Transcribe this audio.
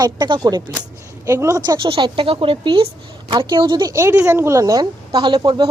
60 টাকা করে পিস। এগুলো হচ্ছে 160 টাকা করে পিস। আর কেউ যদি এই ডিজাইনগুলো নেন তাহলে পড়বে।